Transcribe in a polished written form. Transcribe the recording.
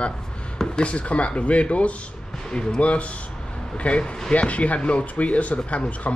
This has come out the rear doors, even worse. Okay, he actually had no tweeters, so the panels come